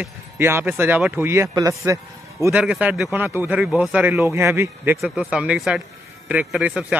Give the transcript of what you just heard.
यहाँ पे सजावट हुई है। प्लस उधर के साइड देखो ना तो उधर भी बहुत सारे लोग हैं अभी, देख सकते हो सामने की साइड ट्रैक्टर ये सब से।